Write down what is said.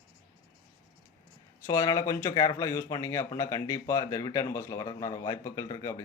So அதனால் கொஞ்சம் கேர்ஃபுல்லாக யூஸ் பண்ணீங்க அப்படின்னா கண்டிப்பாக இந்த ரிப்பீட்டட் நம்பர்ஸில் வரதுக்கான வாய்ப்புகள் இருக்குது.